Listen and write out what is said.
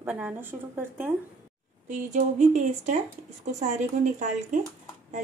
बनाना शुरू करते हैं। तो ये जो भी पेस्ट है इसको सारे को निकाल के।